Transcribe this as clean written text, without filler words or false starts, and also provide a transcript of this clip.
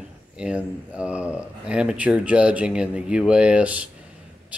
In amateur judging in the U.S.